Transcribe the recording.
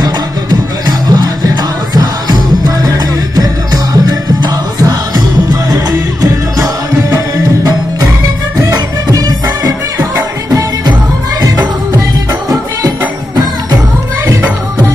कनक पीत के सर पे ओढ़ कर घूमर घूमर घूमे, हाँ घूमर घूमर।